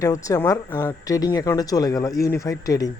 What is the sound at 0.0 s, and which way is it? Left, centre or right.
Speech, centre.